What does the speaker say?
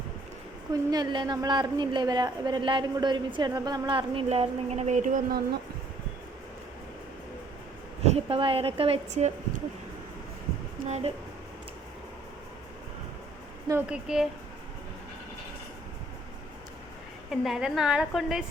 കുഞ്ഞല്ലേ, നമ്മൾ അറിഞ്ഞില്ല. ഇവരെല്ലാവരും കൂടെ ഒരുമിച്ച് കിടന്നപ്പോൾ നമ്മൾ അറിഞ്ഞില്ലായിരുന്നു ഇങ്ങനെ വരുമെന്നൊന്നും. ഇപ്പം വയറൊക്കെ വെച്ച് എന്നാലും നോക്കിക്കേ. എന്തായാലും നാളെ കൊണ്ട്.